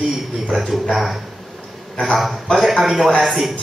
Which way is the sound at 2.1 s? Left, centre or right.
Centre.